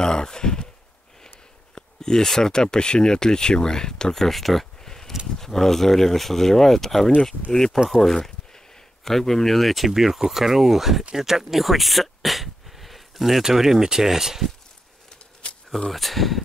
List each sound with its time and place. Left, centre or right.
0.0 s sigh: centre
1.8 s speech: centre
4.8 s a sound: centre
5.4 s speech: centre
15.9 s speech: centre